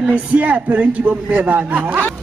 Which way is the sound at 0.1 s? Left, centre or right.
Right.